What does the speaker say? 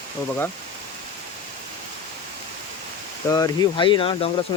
हो बघा, तर ही वाई ना डोंगरासून.